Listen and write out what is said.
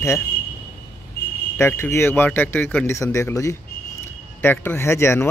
है ट्रैक्टर की। एक बार ट्रैक्टर की कंडीशन देख लो जी, ट्रैक्टर है जेन्युइन।